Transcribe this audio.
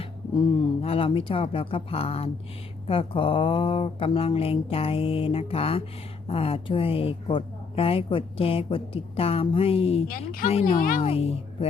ถ้าเราไม่ชอบเราก็ผ่าน ก็ขอกำลังแรงใจนะคะ ช่วยกดไลค์กดแชร์กดติดตามให้หน่อยเพื่อ